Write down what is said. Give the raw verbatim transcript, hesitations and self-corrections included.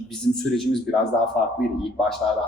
Bizim sürecimiz biraz daha farklıydı. İlk başlarda.